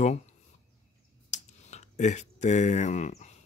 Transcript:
Este.